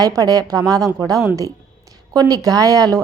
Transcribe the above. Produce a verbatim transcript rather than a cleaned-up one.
గాయపడే ప్రమాదం కూడా ఉంది. కొన్ని గాయాలు.